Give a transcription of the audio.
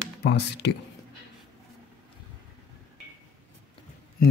Positive.